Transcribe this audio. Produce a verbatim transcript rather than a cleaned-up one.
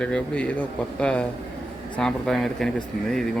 ఏదో కొత్త సాంప్రదాయం అయితే కనిపిస్తుంది. ఇది.